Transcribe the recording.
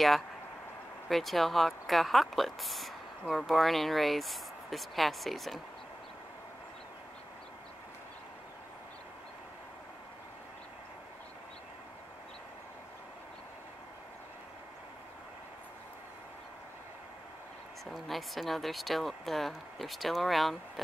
Red-tailed hawk hawklets were born and raised this past season. So nice to know they're still around.